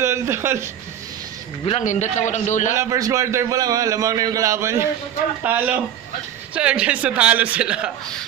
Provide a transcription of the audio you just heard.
Tol, tol. Bilang nindot na walang dula. Wala, first quarter pa lang ha, lamang na yung kalaban niya. Talo. So yun guys, natalo sila.